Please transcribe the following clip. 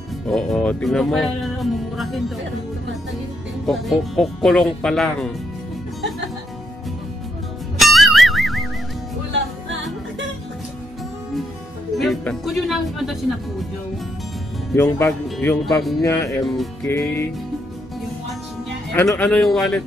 Oo, tingnan mo. Kaya mumurahin daw. Kukulong pa lang. Ulam na. Kita. Kuyo na man daw sinapujo. Yung bag niya MK. Yung watch niya. Ano yung wallet?